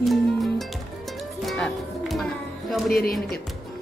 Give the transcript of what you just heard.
Mana? Coba berdiriin dikit.